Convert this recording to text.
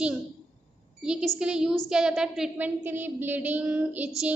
ये किसके लिए यूज़ किया जाता है? ट्रीटमेंट के लिए, ब्लीडिंग, इचिंग।